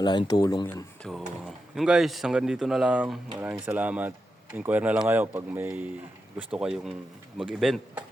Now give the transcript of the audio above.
Malaking tulong yan. So, yun guys, hanggang dito na lang. Maraming salamat. Inquire na lang kayo pag may gusto kayong mag-event.